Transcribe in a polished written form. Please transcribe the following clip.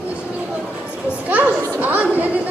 Спускались ангели.